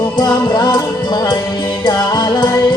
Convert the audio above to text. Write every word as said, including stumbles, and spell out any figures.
ความรักใหม่อย่าไหล